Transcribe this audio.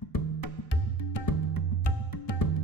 (no speech)